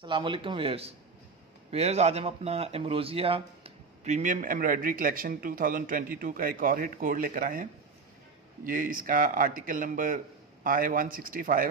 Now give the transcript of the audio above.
अस्सलाम वालेकुम व्यूअर्स, आज हम अपना एम्ब्रोजिया premium embroidery collection 2022 का एक और हिट कोड लेकर आए हैं। ये इसका article number I-165।